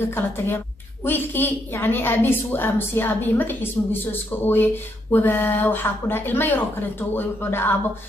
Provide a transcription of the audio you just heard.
Kala tageen. Wiilkii yani aabihiis wuu aamusiyey, aabihii madaxiis mugiiso iska ooyey. Wabaa waxaa ku dhaha ilmo yaroo kaleeto ooy, wuxuu dhaha aabo.